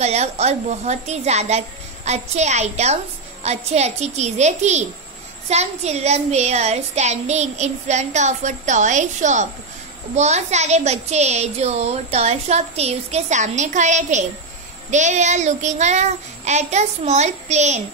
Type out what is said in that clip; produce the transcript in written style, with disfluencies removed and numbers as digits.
अलग और बहुत ही ज़्यादा अच्छे आइटम्स, अच्छी अच्छी चीज़ें थी। Some children were standing in front of a toy shop. बहुत सारे बच्चे जो टॉय शॉप थी उसके सामने खड़े थे। They were looking at a small plane.